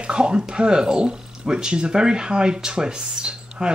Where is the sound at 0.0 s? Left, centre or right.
Right.